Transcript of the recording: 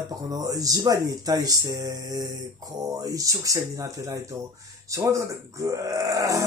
やっぱこの磁場に対して、こう、一直線になってないと、そこのところでぐー。